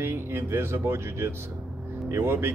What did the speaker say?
Invisible Jiu-Jitsu. It will be